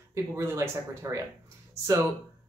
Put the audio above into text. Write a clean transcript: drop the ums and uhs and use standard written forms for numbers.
People really like Secretaria. So.